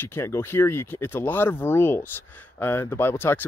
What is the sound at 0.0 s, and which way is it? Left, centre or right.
Speech, left.